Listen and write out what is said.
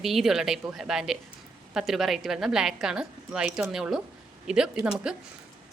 വീതിയുള്ള type band 10 രൂപ rate വരുന്ന ബ്ലാക്കാണ്, വൈറ്റ് ഒന്നേ ഉള്ളൂ. ഇത് നമുക്ക്.